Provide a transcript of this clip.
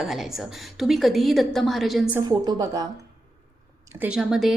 घालायचं. तुम्ही कधीही दत्त महाराजांचा फोटो बघा, त्याच्यामध्ये.